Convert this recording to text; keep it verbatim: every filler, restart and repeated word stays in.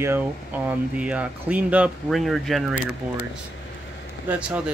On the uh, cleaned up ringer generator boards. That's how they